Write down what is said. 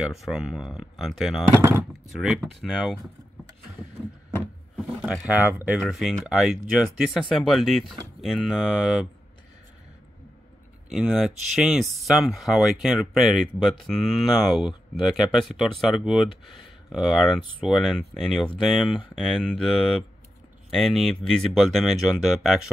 From antenna, it's ripped now. I have everything. I just disassembled it in a chain. Somehow I can repair it, but no, the capacitors are good, aren't swollen any of them, and any visible damage on the actual.